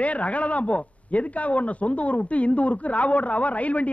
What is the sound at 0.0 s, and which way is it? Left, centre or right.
A man's voice, left.